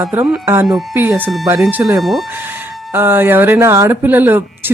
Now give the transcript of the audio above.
మాత్రం ఆ నొప్పి అసలు భరించలేము. ఎవరైనా ఆడపిల్లలు.